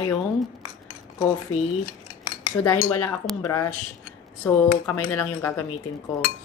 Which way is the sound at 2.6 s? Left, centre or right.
Centre.